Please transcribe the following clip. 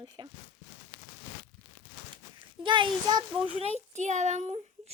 Ya icat boşuna gitti ya, ben bunu.